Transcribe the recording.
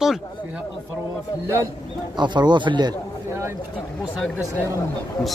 طول؟ فيها A3 في الليل. A3 في الليل. فيها petite bosse هكذا صغيرة من.